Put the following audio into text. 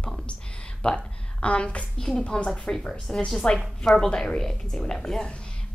Poems. But 'cause you can do poems like free verse, and it's just like verbal diarrhea. You can say whatever. Yeah.